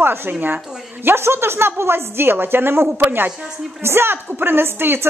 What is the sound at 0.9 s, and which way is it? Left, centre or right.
A woman's voice, right.